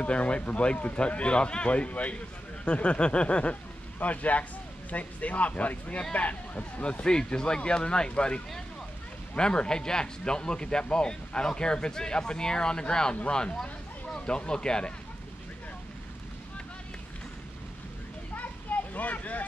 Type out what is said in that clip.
There and wait for Blake to get off the plate. Oh, Jax, stay hot, buddy. Swing that bat. Let's see, just like the other night, buddy. Remember, hey, Jax, don't look at that ball. I don't care if it's up in the air, on the ground. Run. Don't look at it.